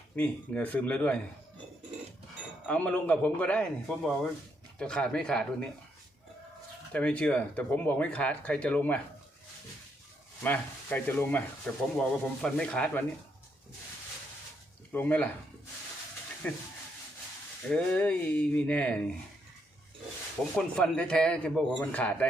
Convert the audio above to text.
นี่เหงื่อซึมแล้วด้วย เอามาลงกับผมก็ได้นี่ผมบอกว่าจะขาดไม่ขาดวันนี้ ถ้าไม่เชื่อ แต่ผมบอกไม่ขาด ใครจะลงมา มาใครจะลงมา แต่ผมบอกว่าผมฟันไม่ขาดวันนี้ ลงไหมล่ะ เอ้ยไม่แน่นี่ผมคนฟันแท้ๆจะบอกว่ามันขาดได้